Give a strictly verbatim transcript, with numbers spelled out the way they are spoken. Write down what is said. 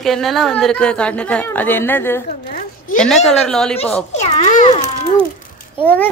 என்னெல்லாம் வந்திருக்கு காட்டுங்க. அது என்னது? என்ன கலர் லாலிபாப்?